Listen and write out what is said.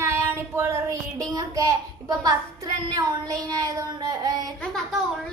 ആയാണ് ഇപ്പോൾ റീഡിംഗ് ഒക്കെ. ഇപ്പൊ പത്രം തന്നെ ഓൺലൈൻ ആയതുകൊണ്ട്. പത്രം.